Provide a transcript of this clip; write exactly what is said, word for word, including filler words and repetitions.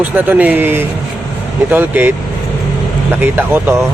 Post na to ni ni Tollgate, nakita ko to.